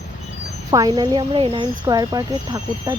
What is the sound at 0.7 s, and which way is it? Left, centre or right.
Speech, centre.